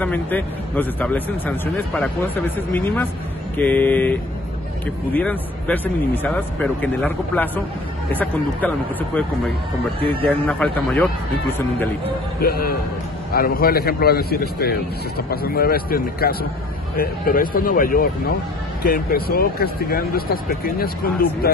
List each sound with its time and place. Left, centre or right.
0.0 s speech: centre
10.2 s speech: centre
12.4 s a man's voice: left